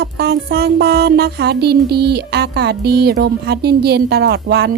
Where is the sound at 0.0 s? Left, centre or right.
Right.